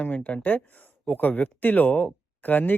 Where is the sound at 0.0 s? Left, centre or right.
Left.